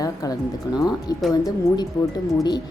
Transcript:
கலந்துக்கணும். இப்போ வந்து மூடி போட்டு மூடி.